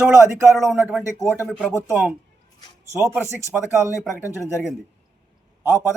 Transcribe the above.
రాష్ట్రంలో అధికారంలో ఉన్నటువంటి కూటమి ప్రభుత్వం సూపర్ 6 పథకాలని ప్రకటించడం జరిగింది. ఆ